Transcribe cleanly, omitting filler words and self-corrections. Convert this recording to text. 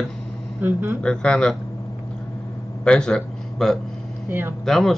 Mm-hmm. They're kind of basic, but yeah. They almost